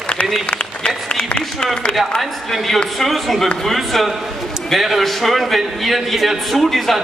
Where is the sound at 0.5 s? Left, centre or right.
Left.